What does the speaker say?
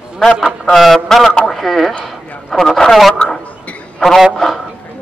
Nep melkkoetje is voor het volk, voor ons.